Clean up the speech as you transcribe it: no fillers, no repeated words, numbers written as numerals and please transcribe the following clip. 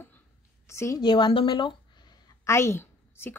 ¿sí? Llevándomelo ahí, ¿sí?